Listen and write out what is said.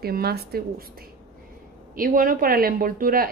Que más te guste. Y bueno, para la envoltura